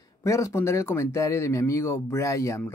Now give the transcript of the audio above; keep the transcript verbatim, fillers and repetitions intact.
Voy a responder el comentario de mi amigo Brian.